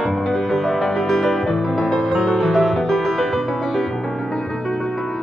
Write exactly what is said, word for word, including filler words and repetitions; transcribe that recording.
(no speech)